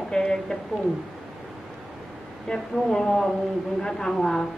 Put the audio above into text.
嘅一般，一般我共他談話。